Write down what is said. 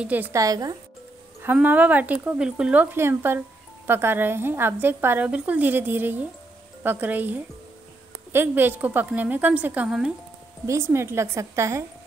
Test आएगा। हम मावा बाटी को बिल्कुल लो फ्लेम पर पका रहे हैं। आप देख पा रहे हो बिल्कुल धीरे धीरे ये पक रही है। एक बैच को पकने में कम से कम हमें 20 मिनट लग सकता है।